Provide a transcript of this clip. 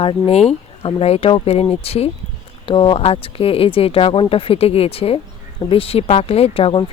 আর নেই, আমরা এটাও পেরে নিচ্ছি। তো আজকে এই যে ড্রাগনটা ফেটে গিয়েছে, বেশি পাকলে ড্রাগন।